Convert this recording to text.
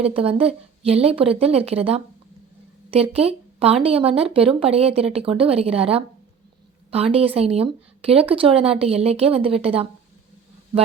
எடுத்து வந்து எல்லைப்புறத்தில் நிற்கிறதாம். தெற்கே பாண்டிய மன்னர் பெரும் படையை திரட்டி கொண்டு வருகிறாராம். பாண்டிய சைனியம் கிழக்கு சோழ நாட்டு எல்லைக்கே வந்துவிட்டதாம்.